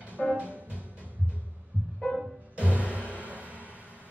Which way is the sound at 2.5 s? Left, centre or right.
Right.